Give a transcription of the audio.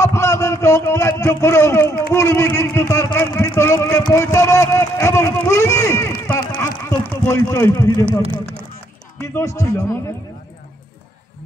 আপনাদেরকে অগ্রাহ্য করেও কুড়মি কিন্তু তার কাঙ্ক্ষিত লক্ষ্যে পৌঁছাবে এবং কুড়মি তার আত্মপরিচয় ফিরে পাবে। কি দোষ ছিল আমাদের?